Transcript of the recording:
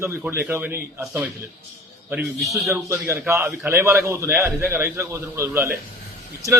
9 కోట్లు ఎక్కడ పోయినాయి అర్థమైతలేదు. మరి మిస్యూజ్ జరుగుతుంది కనుక అవి కలయబాలకు అవుతున్నాయా, నిజంగా రైతులకు అవుతున్నాయి కూడా చూడాలి. ఇచ్చిన.